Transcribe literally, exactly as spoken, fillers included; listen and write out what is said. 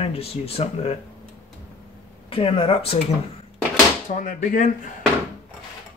And just use something to cam that up so you can tighten that big end.